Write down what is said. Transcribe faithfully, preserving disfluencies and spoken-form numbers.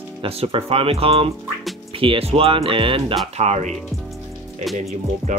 The Super Famicom, P S one, and the Atari. And then you move the